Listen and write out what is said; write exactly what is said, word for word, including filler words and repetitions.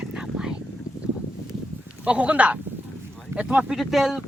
ও খোকন দা, এ তোমার পিঠে তেল।